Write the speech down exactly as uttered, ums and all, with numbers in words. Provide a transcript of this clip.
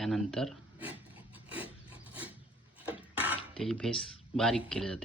त्यानंतर त्याची भेस बारीक केली जाते.